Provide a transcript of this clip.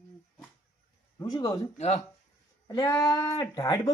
હું શું કહું છું? હા. એટલે આ ઢાઢ.